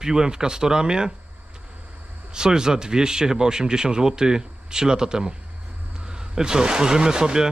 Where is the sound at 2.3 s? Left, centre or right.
Centre.